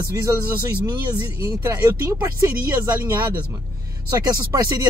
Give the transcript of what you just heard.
Visualizações minhas, eu tenho parcerias alinhadas, mano. Só que essas parcerias